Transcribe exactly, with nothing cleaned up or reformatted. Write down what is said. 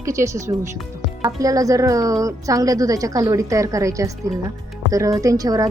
नक्कीच यशस्वी होऊ शकतो. आपल्याला जर चांगल्या दुधाच्या कालवडी तयार करायच्या असतील ना, तर त्यांच्यावर.